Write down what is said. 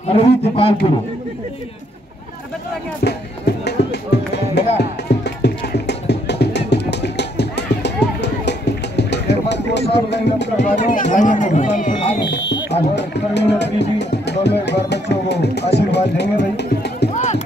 रवि दीपालपुर। एक बार को साहब लाइन अप करवा दो। और प्रवीण अत्री जी दोनों एक बार बच्चों को आशीर्वाद देंगे भाई।